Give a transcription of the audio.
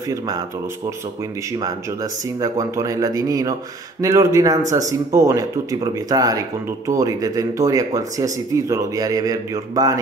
Firmato lo scorso 15 maggio dal sindaco Antonella Di Nino. Nell'ordinanza si impone a tutti i proprietari, conduttori, detentori a qualsiasi titolo di aree verdi urbane.